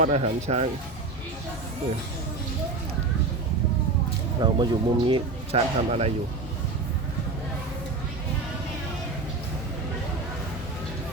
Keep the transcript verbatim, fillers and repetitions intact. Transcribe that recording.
อนอาหารช้าง เนี่ย เรามาอยู่มุมนี้ช้างทำอะไรอยู่